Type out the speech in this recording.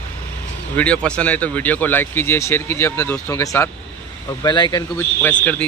Video पसंद आए तो वीडियो को लाइक कीजिए, शेयर कीजिए अपने दोस्तों के साथ और बेल आइकन को भी प्रेस कर दीजिए।